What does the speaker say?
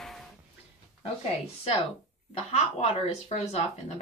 Okay, so the hot water is froze off in the